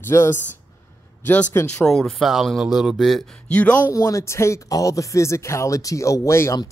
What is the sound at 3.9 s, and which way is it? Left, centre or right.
Speech, left.